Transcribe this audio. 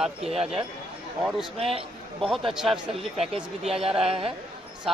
किया जाए और उसमें बहुत अच्छा सैलरी पैकेज भी दिया जा रहा है।